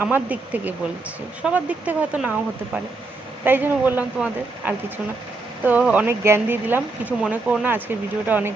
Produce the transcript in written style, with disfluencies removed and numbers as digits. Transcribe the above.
আমার দিক থেকে বলছি, সবার দিক থেকে হয়তো নাও হতে পারে, তাই জন্য বললাম তোমাদের, আর কিছু না। তো অনেক জ্ঞান দিয়ে দিলাম, কিছু মনে করো না। আজকের ভিডিওটা অনেক।